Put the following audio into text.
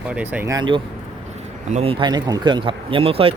พอได้ใส่งานอยู่ เอามาเบิ่งภายในของเครื่องครับ ยังไม่ค่อย